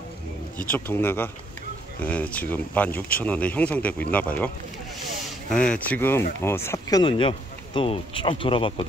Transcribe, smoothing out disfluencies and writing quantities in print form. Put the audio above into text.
이쪽 동네가 지금 16,000원에 형성되고 있나 봐요. 지금 삽교는요 또 쭉 돌아봤거든요.